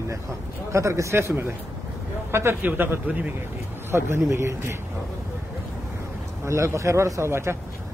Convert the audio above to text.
دی. ښه، قطر کې څه څومره دی؟ قطر کې دغه 2.5 ګنټې. ښه، 2.5 ګنټې. الله په خیر ورسوه باچا.